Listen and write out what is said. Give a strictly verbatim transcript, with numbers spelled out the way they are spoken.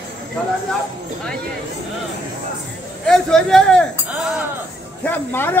ए सोरे मारे।